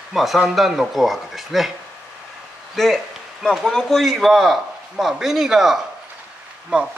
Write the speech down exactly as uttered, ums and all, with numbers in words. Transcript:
まあ、さん段の紅白ですね。で、まあ、この鯉は、まあ、紅が、まあ、